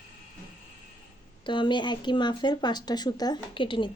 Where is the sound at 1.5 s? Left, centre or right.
Centre.